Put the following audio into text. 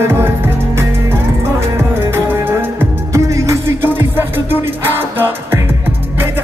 Doe niet ruzie, doe niet vechten, doe niet aan dat. Beter.